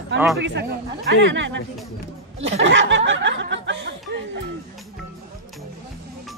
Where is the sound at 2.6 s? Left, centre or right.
Right.